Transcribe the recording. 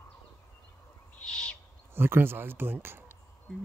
I like when his eyes blink.